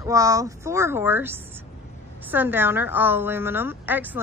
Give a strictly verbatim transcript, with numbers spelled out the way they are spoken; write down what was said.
Wall four horse Sundowner, all aluminum, excellent.